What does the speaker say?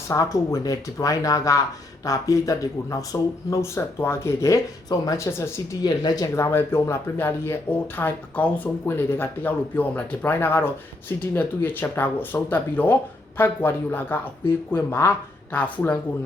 စားထိုးဝင်တဲ့ De Bruyne ကဒါပရိသတ်တွေကိုနောက်ဆုံးနှုတ်ဆက်သွားခဲ့တယ်ဆိုတော့ Manchester City ရဲ့ legend ကစားသမားပြောမလား၊ Premier League ရဲ့ all time အကောင်းဆုံးကွင်းလယ်တွေကတယောက်လို့ပြောမလား၊ De Bruyne ကတော့ City နဲ့သူ့ရဲ့ chapter ကိုအဆုံးသတ်ပြီးတော့ Pep Guardiola ကအဝေးကွင်းမှာဒါဖူလန်ကို